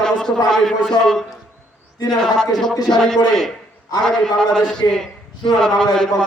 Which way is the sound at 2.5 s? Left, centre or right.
Centre.